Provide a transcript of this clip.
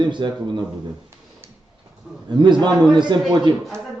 Подивимося, як вона буде. Ми з вами внесемо потім. А за